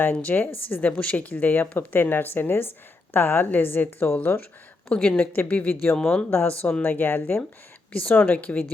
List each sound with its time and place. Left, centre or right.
0.0 s speech: left
4.9 s a woman's voice: centre
6.0 s a woman's voice: centre
6.8 s speech: left